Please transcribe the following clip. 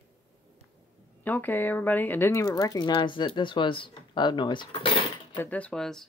Okay, everybody, I didn't even recognize that this was loud noise. That this was